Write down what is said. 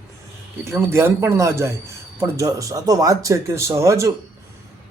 એટલે એનું ધ્યાન પણ ના જાય. પણ આ તો વાત છે કે સહજ.